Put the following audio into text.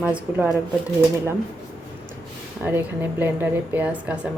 মাছগুলো আরেকবার ধুয়ে নিলাম। আর এখানে ব্লেন্ডারে পেঁয়াজ, কাঁচামরিচ।